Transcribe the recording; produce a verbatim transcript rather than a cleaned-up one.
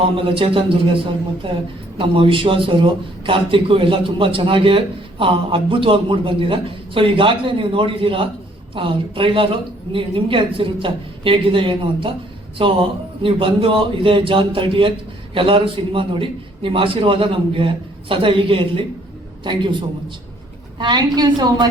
ಆಮೇಲೆ ಚೇತನ್ ದುರ್ಗಾ ಸರ್ ಮತ್ತು ನಮ್ಮ ವಿಶ್ವಾಸ್ ಸರು, ಕಾರ್ತಿಕ್ಕು ಎಲ್ಲ ತುಂಬ ಚೆನ್ನಾಗಿ ಆ, ಅದ್ಭುತವಾಗಿ ಮೂಡಿ ಬಂದಿದೆ. ಸೊ ಈಗಾಗಲೇ ನೀವು ನೋಡಿದ್ದೀರಾ ಟ್ರೈಲರು, ನಿಮಗೆ ಅನಿಸಿರುತ್ತೆ ಹೇಗಿದೆ ಏನು ಅಂತ. ಸೊ ನೀವು ಬಂದು ಇದೇ ಜಾನ್ ತರ್ಟಿಯತ್ ಎಲ್ಲರೂ ಸಿನಿಮಾ ನೋಡಿ. ನಿಮ್ಮ ಆಶೀರ್ವಾದ ನಮಗೆ ಸದಾ ಹೀಗೆ ಇರಲಿ. Thank you so much. Thank you so much.